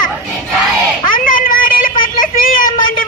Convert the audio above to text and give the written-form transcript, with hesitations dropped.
అంగన్వాడీల పట్ల సీఎం.